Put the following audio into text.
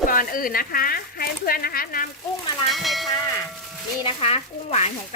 ก่อนอื่นนะคะ ให้เพื่อนนะคะนำกุ้งมาล้างเลยค่ะ นี่นะคะ กุ้งหวานของ